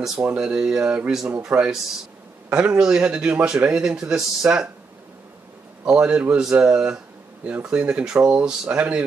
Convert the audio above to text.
This one at a reasonable price. I haven't really had to do much of anything to this set. All I did was, clean the controls. I haven't even